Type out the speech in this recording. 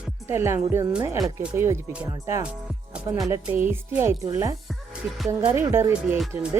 എന്നിട്ടെല്ലാം കൂടി ഒന്ന് ഇളക്കിയൊക്കെ യോജിപ്പിക്കണം കേട്ടോ. അപ്പോൾ നല്ല ടേസ്റ്റി ആയിട്ടുള്ള ചിക്കൻ കറി ഇവിടെ റെഡി ആയിട്ടുണ്ട്.